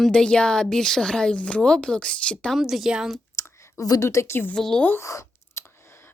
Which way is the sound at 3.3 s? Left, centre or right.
Left.